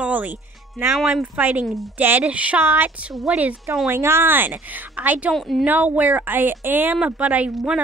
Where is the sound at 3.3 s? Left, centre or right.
Centre.